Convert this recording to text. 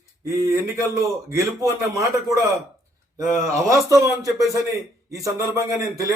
ఈ ఎన్నికల్లో గెలుపు అన్న మాట కూడా అవాస్తవం అని చెప్పేసి అని ఈ సందర్భంగా నేను.